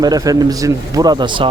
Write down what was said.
Efendimizin burada sağ.